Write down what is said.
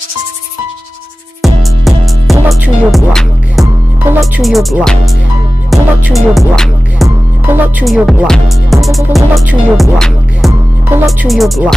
Pull up to your block. Pull up to your block. Pull up to your block. Pull up to your block. Pull up to your block. Pull up to your block.